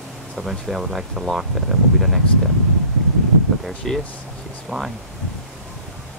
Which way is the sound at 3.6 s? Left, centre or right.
Centre.